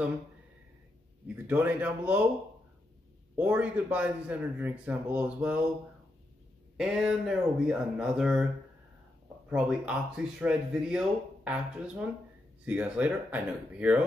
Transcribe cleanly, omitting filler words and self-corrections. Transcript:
You could donate down below, or you could buy these energy drinks down below as well. And there will be another probably OxyShred video after this one. See you guys later. I know you're a hero.